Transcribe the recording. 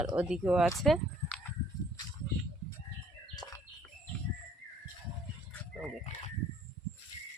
আর ওদিকেও আছে।